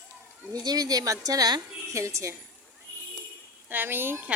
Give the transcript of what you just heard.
ভিজে ভিজে বাচ্চারা খেলছে। তা আমি।